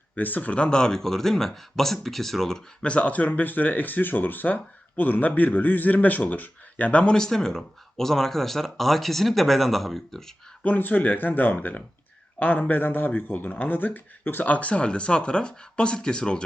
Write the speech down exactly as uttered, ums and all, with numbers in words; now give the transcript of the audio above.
Ve sıfırdan daha büyük olur, değil mi? Basit bir kesir olur. Mesela atıyorum beş üzeri eksi üç olursa bu durumda bir bölü yüz yirmi beş olur. Yani ben bunu istemiyorum. O zaman arkadaşlar A kesinlikle B'den daha büyüktür. Bunu söyleyerekten devam edelim. A'nın B'den daha büyük olduğunu anladık. Yoksa aksi halde sağ taraf basit kesir olacak.